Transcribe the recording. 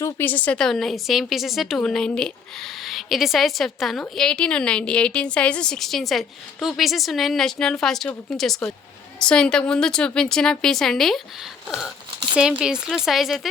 Two pieces అయితే ఉన్నాయి. Same pieces two ఉన్నాయండి. ఇది సైజ్ చెప్తాను. 18 ఉన్నాయండి. 18 size, 16 size, two pieces ఉన్నాయండి. నచ్చిన వాళ్ళు ఫాస్ట్గా బుకింగ్ చేసుకోవచ్చు. సో ఇంతకుముందు చూపించిన పీస్ అండి. సేమ్ పీస్లో సైజ్ అయితే.